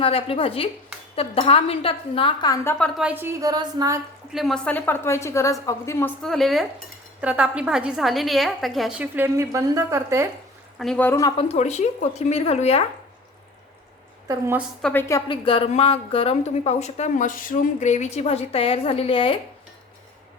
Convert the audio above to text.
आहे आपली भाजी. तर 10 मिनिटात ना कांदा परतवायची गरज ना कुठले मसाले परतवायची गरज, अगदी मस्त झालेले आहे. तर आता आपली भाजी झालेली आहे. आता गॅसची फ्लेम मी बंद करते आणि वरून आपण थोडीशी कोथिंबीर घालूया. तर मस्तपैकी आपली गरमागरम तुम्ही पाहू शकता मशरूम ग्रेव्हीची भाजी तयार झालेली आहे.